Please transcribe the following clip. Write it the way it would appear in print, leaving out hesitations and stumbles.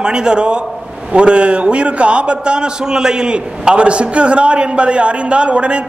மனிதரோ ஒரு உயிருக்கு ஆபத்தான சூழ்நிலையில் அவர் சிக்குகிறார் என்பதை அறிந்தால் உடனே.